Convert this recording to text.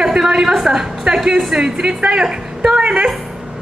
やってまいりました北九州市立大学東園です。